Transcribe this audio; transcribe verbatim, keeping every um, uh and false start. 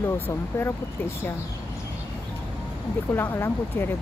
Blossom, pero puti siya. Hindi ko lang alam kung cherry.